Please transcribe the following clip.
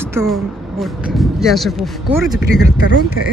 Что вот я живу в городе, пригород Торонто.